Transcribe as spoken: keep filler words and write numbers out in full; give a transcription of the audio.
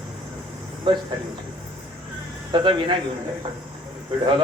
बस खाली बस. त्याचा विना घेऊन जा. विठ्ठल.